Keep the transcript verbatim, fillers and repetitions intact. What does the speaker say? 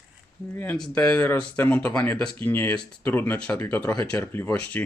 Więc zdemontowanie deski nie jest trudne, trzeba tylko trochę cierpliwości.